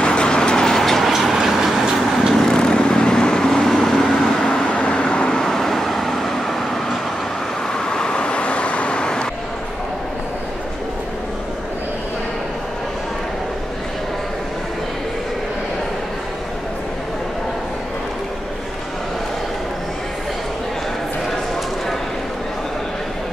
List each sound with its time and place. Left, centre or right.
0.0 s vehicle: centre
2.3 s vehicle: centre
4.5 s vehicle: centre
7.7 s vehicle: centre